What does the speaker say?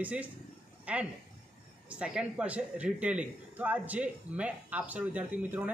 And second પર છે retailing. તો આ જે મેં આપ સર્વ વિદ્યાર્થી મિત્રોને.